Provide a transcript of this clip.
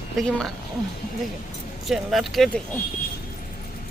দেখি মা, দেখি চেন লটকে।